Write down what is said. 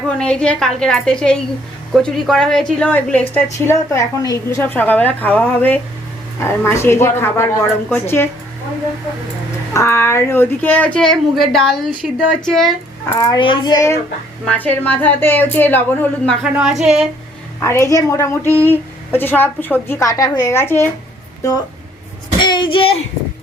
এখন এই যে কালকে রাতে সেই কচুরি করা হয়েছিল, এগুলো এক্সট্রা ছিল, তো এখন এইগুলো সব সকালবেলা খাওয়া হবে। আর মাসি এই যে খাবার গরম করছে, আর ওদিকে হচ্ছে মুগের ডাল সিদ্ধ হচ্ছে, আর এই যে মাছের মাথাতে হচ্ছে লবণ হলুদ মাখানো আছে, আর এই যে মোটামুটি হচ্ছে সব সবজি কাটা হয়ে গেছে। তো এই যে।